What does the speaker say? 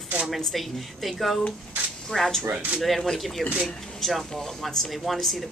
Performance. They go gradually. Right. You know, they don't want to give you a big jump all at once, so they want to see the